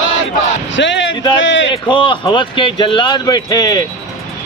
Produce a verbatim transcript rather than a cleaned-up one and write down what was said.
इधर देखो हवस के जल्लाद बैठे।